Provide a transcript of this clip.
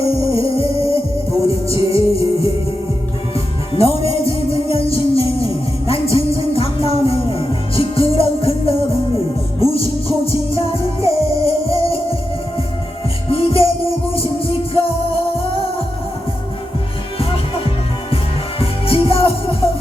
도대체 너네 집은 연신내, 난 집은 강남에 시끄러운 클럽을 무심코 지나는데 이게 누구십니까? 지가.